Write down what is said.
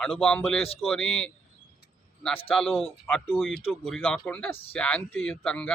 అణుబాంబులు వేసుకొని నష్టాలు అటు ఇటు గురి కాకుండా శాంతియుతంగా.